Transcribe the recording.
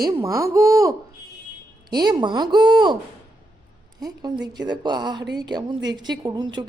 এ মা গো, এ মা গো, হ্যাঁ কেমন দেখছি দেখো, আহারে কেমন দেখছি করুণ চোখে।